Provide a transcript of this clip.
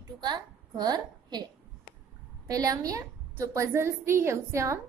का घर है। पहले हम ये जो पजल्स दी है उसे हम।